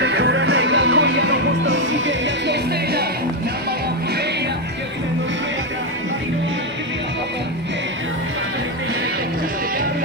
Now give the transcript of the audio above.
(no speech)